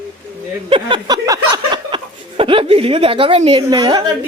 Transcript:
Video দেখাবে, net নেই। হ্যাঁ?